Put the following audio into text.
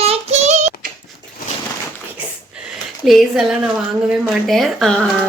Lace எல்லாம் நான் வாங்கவே மாட்டேன்.